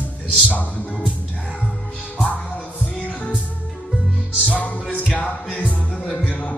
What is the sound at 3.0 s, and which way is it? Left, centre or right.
Music, left.